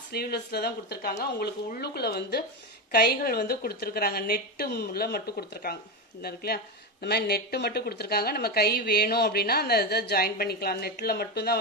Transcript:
ஸ்லீவ்லெஸ்ல தான் கொடுத்துருக்காங்க. உங்களுக்கு உள்ளுக்குள்ள வந்து கைகள் வந்து கொடுத்துருக்குறாங்க. நெட்டு உள்ள மட்டும் கொடுத்துருக்காங்க. இந்த இருக்கு இல்லையா, இந்த மாதிரி நெட்டு மட்டும் கொடுத்துருக்காங்க. நம்ம கை வேணும் அப்படின்னா அந்த இதை ஜாயின் பண்ணிக்கலாம். நெட்டில் மட்டும்தான்.